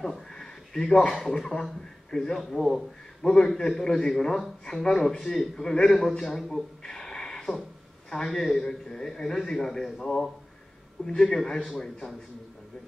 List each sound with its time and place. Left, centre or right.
0.0 s speech: centre
2.3 s a man's voice: centre